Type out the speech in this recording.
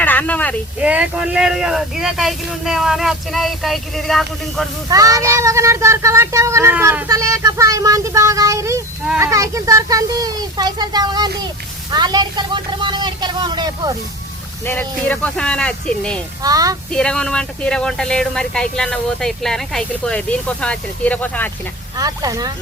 అన్న మరి. ఏ కొనలేడు, గిదే కైకిలు ఉందేమో అని వచ్చిన. ఈ కైకిలు ఇది కాకుండా ఇంకోటి చూసుకోవాలి. కాదే, ఒకనాడు దొరకబట్టే ఒకనాడు దొరకలేక 10 మంది బాగా అయ్యి. ఆ కైకిలు దొరకంది, పైసలు జమగంది. వాళ్ళు ఎడికలు కొంటారు, మనం ఎడికలు కొనుడే పోరు. నేను చీర కోసమైనా వచ్చింది. ఆ? చీర కొనమంటే చీర కొంటలేడు. మరి కైకిలన్న పోతా ఇట్లా అని కైకిలు దీనికోసం వచ్చిన, చీర కోసం వచ్చిన. అట్లనా?